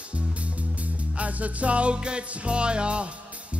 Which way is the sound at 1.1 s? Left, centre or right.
Right.